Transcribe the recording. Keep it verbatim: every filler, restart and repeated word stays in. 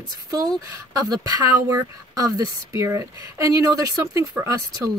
Full of the power of the Spirit. And you know, there's something for us to